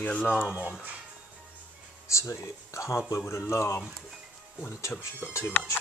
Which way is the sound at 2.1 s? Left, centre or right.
Left.